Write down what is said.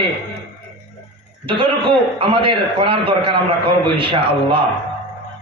যতটুকু আমাদের করার দরকার আমরা করবো ইনশাআল্লাহ।